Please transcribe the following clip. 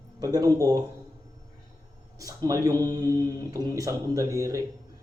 Pag ganun ko, sakmal yung itong isang kong daliri.